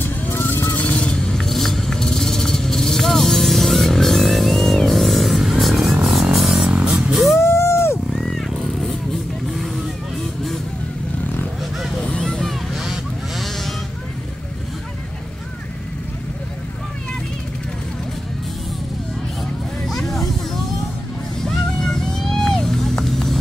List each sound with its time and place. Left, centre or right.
0.0 s vehicle: left
0.8 s vehicle: centre
6.0 s music: centre
7.3 s a sound: left
8.2 s a sound: centre
12.2 s vehicle: centre
12.7 s honk: centre
19.9 s vehicle: centre
21.5 s cat: centre